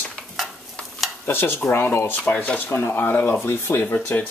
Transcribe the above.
That's just ground allspice. That's going to add a lovely flavor to it.